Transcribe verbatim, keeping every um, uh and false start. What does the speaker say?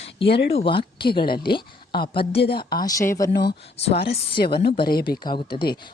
ಎರಡು ವಾಕ್ಯಗಳಲ್ಲಿ ಆ ಪದ್ಯದ ಆಶಯವನ್ನು, ಸ್ವಾರಸ್ಯವನ್ನು ಬರೆಯಬೇಕಾಗುತ್ತದೆ.